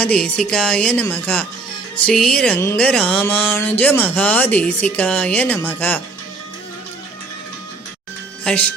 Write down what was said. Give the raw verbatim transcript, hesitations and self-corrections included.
தேசிகாய நமகா. ஸ்ரீரங்கராமானுஜ மகாதேசிகாய நமகா. அஷ்.